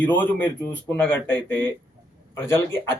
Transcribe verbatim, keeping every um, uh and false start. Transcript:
ఈరోజు మీరు చూసుకున్నట్టయితే ప్రజలకి.